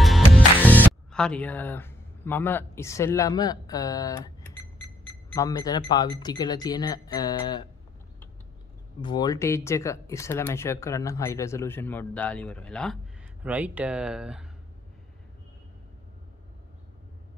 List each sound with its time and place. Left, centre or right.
0.0 s music: centre
1.1 s speech: centre
9.0 s speech: centre